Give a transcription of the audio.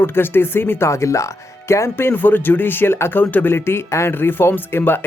ಕೋರ್ಟ್ಗಷ್ಟೇ ಸೀಮಿತ ಆಗಿಲ್ಲ. Campaign for Judicial Accountability and Reforms ಎಂಬ